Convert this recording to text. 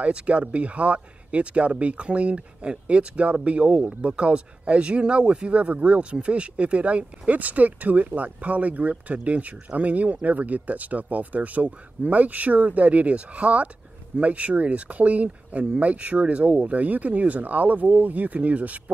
It's got to be hot, it's got to be cleaned, and it's got to be oiled, because as you know, if you've ever grilled some fish, if it ain't, it stick to it like Poligrip to dentures. I mean, you won't never get that stuff off there. So make sure that it is hot, make sure it is clean, and make sure it is oiled. Now, you can use an olive oil, you can use a spray.